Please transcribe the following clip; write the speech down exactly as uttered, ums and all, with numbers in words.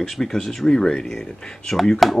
Because it's re-radiated. So you can